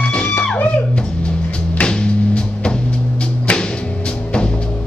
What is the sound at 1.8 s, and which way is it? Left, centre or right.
Music, centre.